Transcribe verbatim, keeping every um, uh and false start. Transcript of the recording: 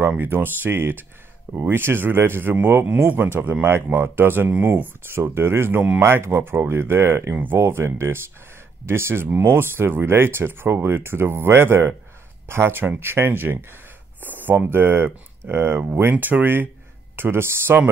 You don't see it, which is related to mo- movement of the magma, doesn't move. So there is no magma probably there involved in this. This is mostly related probably to the weather pattern changing from the uh, wintry to the summer.